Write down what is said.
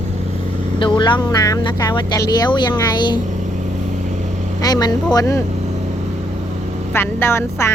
ดูร่องน้ำนะคะ ว่าจะเลี้ยวยังไง ให้มันพ้น สันดอนทราย